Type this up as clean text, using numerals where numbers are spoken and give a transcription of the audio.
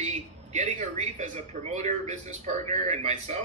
Getting Areef as a promoter, business partner, and myself.